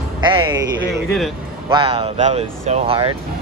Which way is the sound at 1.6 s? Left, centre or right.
Centre.